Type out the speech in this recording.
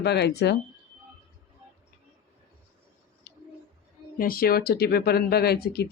बघायचं. या शेवटच्या टिपेपर्यंत बघायचं किती.